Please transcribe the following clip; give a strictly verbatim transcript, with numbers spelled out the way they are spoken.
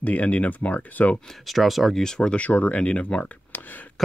the ending of Mark. So Strauss argues for the shorter ending of Mark.